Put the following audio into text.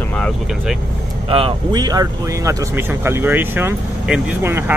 Miles, we can say. We are doing a transmission calibration, and this one